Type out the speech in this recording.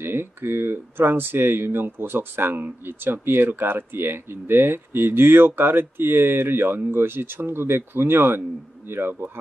그 프랑스의 유명 보석상 있죠. 피에르 까르띠에인데 이 뉴욕 까르띠에를 연 것이 1909년이라고.